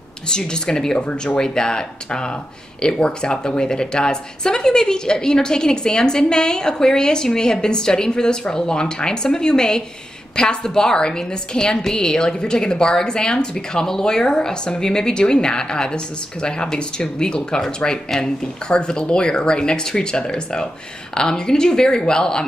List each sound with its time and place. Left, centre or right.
0.3 s a woman's voice: centre